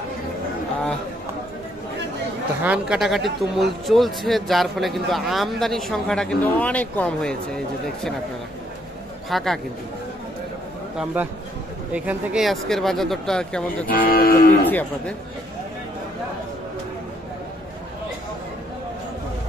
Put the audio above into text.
ধান কাটাকাটি তুমুল চলছে, যার ফলে কিন্তু আমদানির সংখ্যাটা কিন্তু অনেক কম হয়েছে। এই যে দেখছেন আপনারা, ফাঁকা কিন্তু। তো আমরা এখান থেকেই আজকের বাজার দরটা কেমন যাচ্ছে সেটা দিচ্ছি আপনাদের।